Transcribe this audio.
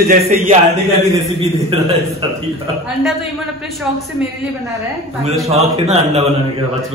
जैसे ये अंडे का भी रेसिपी दे रहा है साथी। अंडा तो इमन अपने शौक से मेरे लिए बना रहा है। मेरा शौक है ना अंडा बनाने का बचपन।